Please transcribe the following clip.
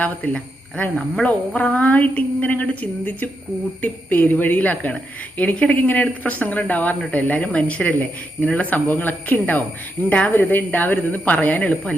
ഉണ്ടാവത്തില്ല. അതാണ് നമ്മൾ ഓവറായിട്ട് ഇങ്ങനെ അങ്ങോട്ട് ചിന്തിച്ച് കൂട്ടി പേരുവഴിയിലാക്കുകയാണ്. എനിക്കിടയ്ക്ക് ഇങ്ങനെ അടുത്ത് പ്രശ്നങ്ങൾ ഉണ്ടാവാറുണ്ട് കേട്ടോ. എല്ലാവരും മനുഷ്യരല്ലേ, ഇങ്ങനെയുള്ള സംഭവങ്ങളൊക്കെ ഉണ്ടാവും. ഉണ്ടാവരുത് ഉണ്ടാവരുതെന്ന് പറയാൻ എളുപ്പമല്ല.